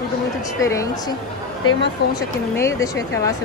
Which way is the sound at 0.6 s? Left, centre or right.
Centre.